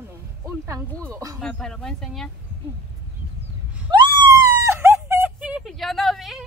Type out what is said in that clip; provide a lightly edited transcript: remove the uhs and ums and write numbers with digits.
Un tangudo. Para lo voy a enseñar. Yo no vi.